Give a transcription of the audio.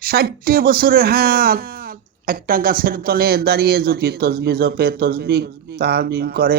60টি বছরের হায়াত একটা গাছের তলে দাঁড়িয়ে যদি তসবি জপে, তসবি তাহবিল করে।